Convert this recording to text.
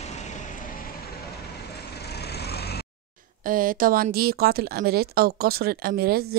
طبعا دي قاعة الأميرات أو قصر الأميرات.